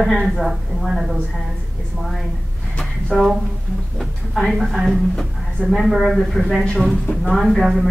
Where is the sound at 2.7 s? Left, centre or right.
Left.